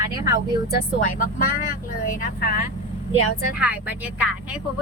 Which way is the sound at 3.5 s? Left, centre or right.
Centre.